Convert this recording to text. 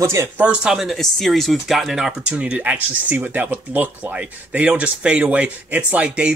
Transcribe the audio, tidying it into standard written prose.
Once again, first time in a series we've gotten an opportunity to actually see what that would look like. They don't just fade away. It's like they